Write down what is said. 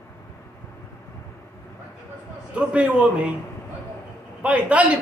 Entrou bem o homem, hein? Vai, dá-lhe.